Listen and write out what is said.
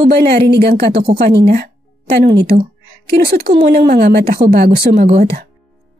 Ba narinig ang katok ko kanina? Tanong nito. Kinusot ko munang mga mata ko bago sumagot.